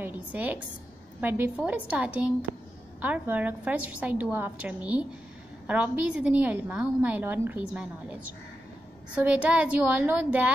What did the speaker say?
36. But before starting our work, first recite dua after me. Rabbi zidni ilma, oh my Lord, increase my knowledge. So beta, as you all know that